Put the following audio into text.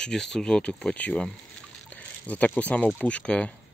30 zł płaciłem. Za taką samą puszkę.